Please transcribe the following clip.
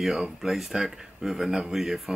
Of BlazeTech with another video from.